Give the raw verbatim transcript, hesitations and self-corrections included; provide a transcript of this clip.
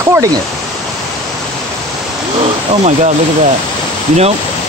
Recording it. Oh my God, look at that. You know,